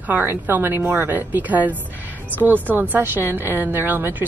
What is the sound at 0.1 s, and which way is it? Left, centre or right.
A woman's voice, right.